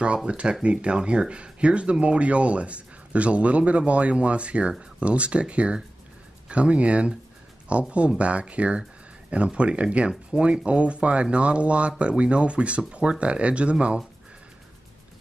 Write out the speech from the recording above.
Droplet technique down here. Here's the modiolus. There's a little bit of volume loss here. Little stick here, coming in. I'll pull back here, and I'm putting, again, 0.05, not a lot, but we know if we support that edge of the mouth,